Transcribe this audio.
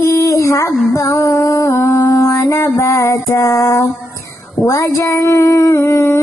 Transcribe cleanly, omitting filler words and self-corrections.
حبا ونباتا.